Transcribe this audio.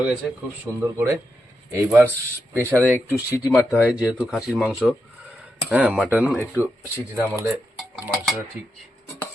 গেছে খুব সুন্দর করে। এইবার প্রেসারে একটু সিটি মারতে হয়, যেহেতু খাসির মাংস, হ্যাঁ মাটন, একটু সিটি না মারলে মাংসটা ঠিক।